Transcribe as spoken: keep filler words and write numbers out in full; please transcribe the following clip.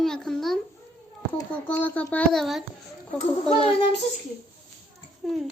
Yakından Coca-Cola kapağı da var. Coca-Cola önemsiz ki. Hmm.